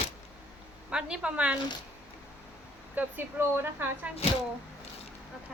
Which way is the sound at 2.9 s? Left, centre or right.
Right.